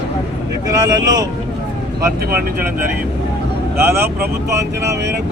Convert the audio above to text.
ఎకరాలలో పత్తి పండించడం జరిగింది. దాదాపు ప్రభుత్వ అంచనా మేరకు.